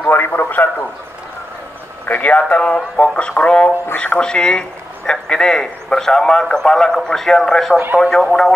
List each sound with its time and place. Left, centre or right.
0.0 s radio: left
2.0 s speech: left; by 8.5 s centre